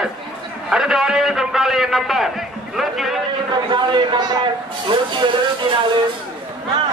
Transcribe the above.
அடுத்த வரையிருக்கும் காலையின் number 170 காலையின் number 174.